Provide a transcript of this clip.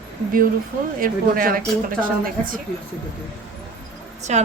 Beautiful. এরপরে আরেকটা collection দেখছি। 4 আনা 1 রত্তি আছে এটাতে। 4।